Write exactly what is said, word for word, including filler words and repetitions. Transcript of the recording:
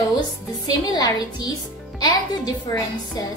Shows the similarities and the differences.